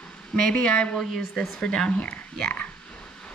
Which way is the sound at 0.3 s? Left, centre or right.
Left.